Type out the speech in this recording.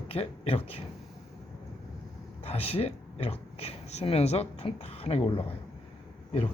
이렇게 이렇게 다시 이렇게 쓰면서 탄탄하게 올라가요. 이렇게.